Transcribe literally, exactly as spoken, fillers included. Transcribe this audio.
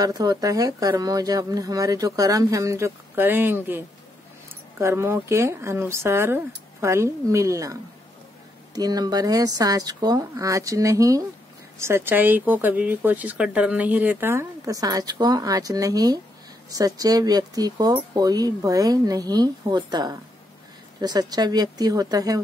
अर्थ होता है कर्मों, जब हमारे जो कर्म है हम जो करेंगे, कर्मों के अनुसार फल मिलना। तीन नंबर है सांच को आँच नहीं। सच्चाई को कभी भी कोई चीज का डर नहीं रहता, तो सांच को आँच नहीं, सच्चे व्यक्ति को कोई भय नहीं होता। जो सच्चा व्यक्ति होता है।